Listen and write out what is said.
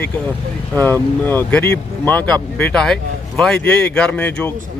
एक गरीब माँ का बेटा है, वाहिद ये एक घर में जो।